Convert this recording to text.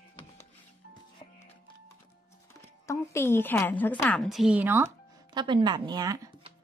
ต้องตีแขนสัก3 ทีเนาะถ้าเป็นแบบนี้